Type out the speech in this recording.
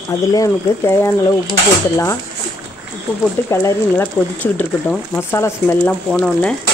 அதிலே நமக்கு தேவையான அளவு உப்பு போட்டுடலாம். உப்பு போட்டு கிளறி நல்லா கொதிச்சுக்கிட்டு இருக்கட்டும். மசாலா ஸ்மெல்லாம் போனோடனே.